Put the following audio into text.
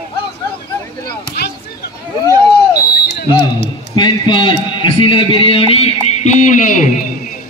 Point for Asila Biryani, 2 love.